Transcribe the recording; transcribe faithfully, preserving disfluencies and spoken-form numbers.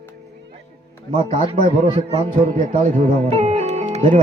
માં કાગબાઈ ભરોસે પાંચસો રૂપિયા તાળી વધારવાનું. ધન્યવાદ.